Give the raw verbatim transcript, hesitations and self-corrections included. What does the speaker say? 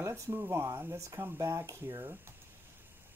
Let's move on. Let's come back here.